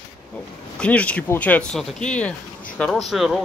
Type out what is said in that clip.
Книжечки получаются такие, очень хорошие, ровные.